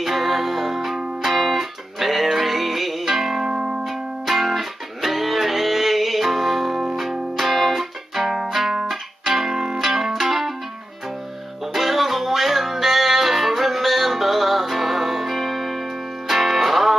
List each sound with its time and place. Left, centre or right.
0.0 s music: centre
3.4 s music: right
3.8 s music: centre
9.2 s guitar: centre
9.9 s music: centre
11.7 s music: centre